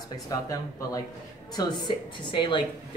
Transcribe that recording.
Aspects about them, but like to say like.